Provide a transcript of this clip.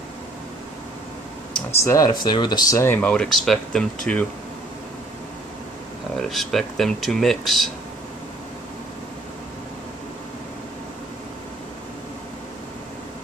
That's that. If they were the same, I would expect them to mix.